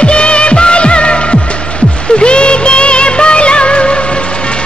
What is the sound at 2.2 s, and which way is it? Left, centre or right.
Music of bollywood, left.